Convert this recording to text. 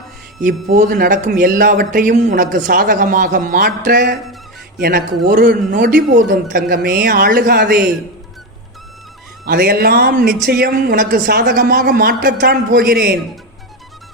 இப்போது நடக்கும் எல்லாவற்றையும் உனக்கு சாதகமாக மாற்ற எனக்கு ஒரு நொடி போதும் தங்கமே, அழுகாதே. அதையெல்லாம் நிச்சயம் உனக்கு சாதகமாக மாற்றத்தான் போகிறேன்.